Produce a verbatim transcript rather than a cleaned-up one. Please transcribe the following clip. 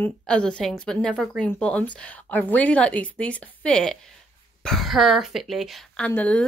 other things, but never green bottoms. I really like these. These fit perfectly, and the